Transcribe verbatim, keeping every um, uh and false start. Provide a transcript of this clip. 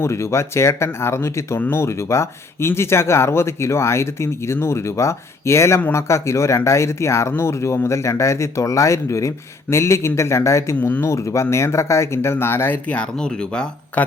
രൂപ, ചേട്ടൻ അറുന്നൂറ്റി തൊണ്ണൂറ് രൂപ, ഇഞ്ചി ചാക്ക് അറുപത് കിലോ ആയിരത്തി ഇരുന്നൂറ് രൂപ, ഏലം ഉണക്ക കിലോ രണ്ടായിരത്തി അറുന്നൂറ് രൂപ മുതൽ രണ്ടായിരത്തി തൊള്ളായിരം രൂപ വരെയും, നെല്ല് കിൻഡൽ രണ്ടായിരത്തി മുന്നൂറ് രൂപ, നേന്ത്രക്കായ കിൻഡൽ നാലായിരത്തി അറുന്നൂറ് രൂപ.